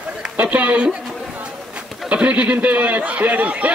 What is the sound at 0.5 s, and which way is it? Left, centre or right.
Speech, right.